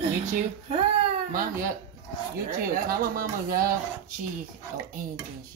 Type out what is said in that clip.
You too? Mom, yep. You too. Mama love cheese or anything.